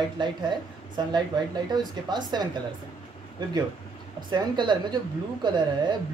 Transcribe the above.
Light है, sunlight white light है, और इसके पास 7 कलर्स हैं। विबग्योर। अब 7 कलर में जो ब्लू कलर है,